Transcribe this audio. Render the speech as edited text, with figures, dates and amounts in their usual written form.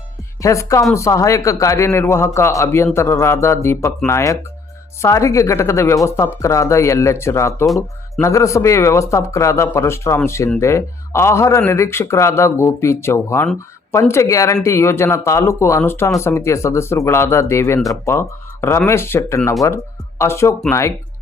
ಹೆಸ್ಕಾಂ ಸಹಾಯಕ ಕಾರ್ಯನಿರ್ವಾಹಕ ಅಭಿಯಂತರರಾದ ದೀಪಕ್ ನಾಯಕ್, ಸಾರಿಗೆ ಘಟಕದ ವ್ಯವಸ್ಥಾಪಕರಾದ ಎಲ್ಎಚ್ ರಾಥೋಡ್, ನಗರಸಭೆಯ ವ್ಯವಸ್ಥಾಪಕರಾದ ಪರಶುರಾಮ್ ಶಿಂದೆ, ಆಹಾರ ನಿರೀಕ್ಷಕರಾದ ಗೋಪಿ ಚೌಹಾಣ್, ಪಂಚ ಗ್ಯಾರಂಟಿ ಯೋಜನಾ ತಾಲೂಕು ಅನುಷ್ಠಾನ ಸಮಿತಿಯ ಸದಸ್ಯರುಗಳಾದ ದೇವೇಂದ್ರಪ್ಪ, ರಮೇಶ್ ಶೆಟ್ಟಣ್ಣವರ್, ಅಶೋಕ್ ನಾಯ್ಕ್.